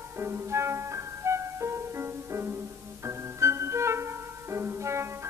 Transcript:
(no speech)